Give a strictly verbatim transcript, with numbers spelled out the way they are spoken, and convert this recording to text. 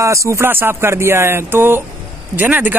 सूपड़ा साफ कर दिया है। तो जन अधिकार।